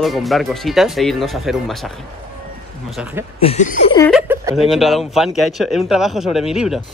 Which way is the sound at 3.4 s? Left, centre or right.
Left.